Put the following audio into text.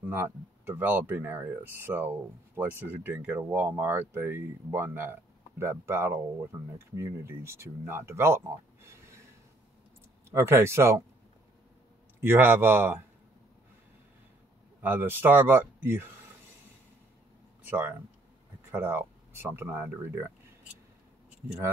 Not developing areas. So places who didn't get a Walmart, they won that battle within their communities to not develop more. Okay, so you have the Starbucks. Sorry, I cut out something I had to redo it. You have